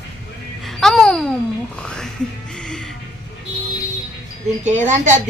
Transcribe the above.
అమ్మో అమ్మో అమ్మో. దీనికి ఏదంటే అది.